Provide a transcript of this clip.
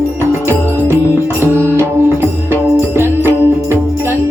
(no speech)